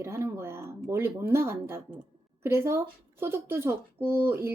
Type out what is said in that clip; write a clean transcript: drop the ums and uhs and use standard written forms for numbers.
하는 거야. 멀리 못 나간다고. 그래서 소득도 적고.